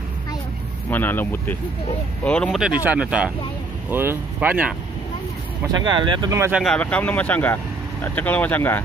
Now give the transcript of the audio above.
Ayo. Mana lumutnya? Oh, lumutnya di sana ta? Ya, ayo. Oh, banyak. Banyak. Mas Angga, lihat tuh Mas Angga, rekam Mas Angga. Tak cekel Mas Angga.